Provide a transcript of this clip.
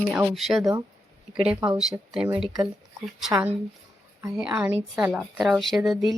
औषधं इकडे पाहू शकते. मेडिकल खूप छान आहे. आणि चला तर औषधं दिली.